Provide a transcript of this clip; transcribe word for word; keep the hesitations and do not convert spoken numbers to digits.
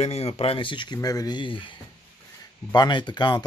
Направени всички мебели, баня и така нататък.